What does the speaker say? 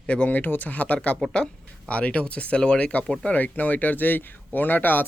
এবং এটা হচ্ছে হাতার কাপড়টা, আর এটা হচ্ছে সালোয়ারের কাপড়টা। রাইট now এটার যেই ওড়নাটা আছে।